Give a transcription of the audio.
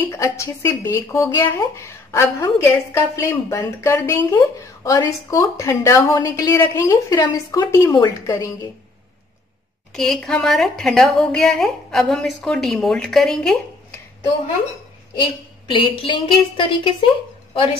Cake अच्छे से bake हो गया है। अब हम गैस का फ्लेम बंद कर देंगे और इसको ठंडा होने के लिए रखेंगे। फिर हम इसको डीमोल्ड करेंगे। केक हमारा ठंडा हो गया है। अब हम इसको डीमोल्ड करेंगे। तो हम एक प्लेट लेंगे इस तरीके से और